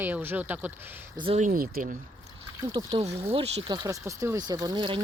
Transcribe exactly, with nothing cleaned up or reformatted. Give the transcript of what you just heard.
Вже отак от зеленіти. Ну, тобто в горщиках розпустилися вони раніше.